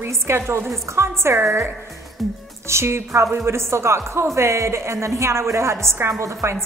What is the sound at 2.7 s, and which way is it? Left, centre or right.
Speech, right.